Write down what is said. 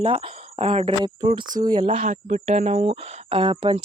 Dry fruits ಎಲ್ಲ ಹಾಕಿಬಿಟ್ಟು ನಾವು.